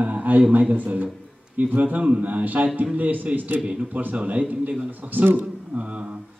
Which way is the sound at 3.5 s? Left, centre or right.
Right.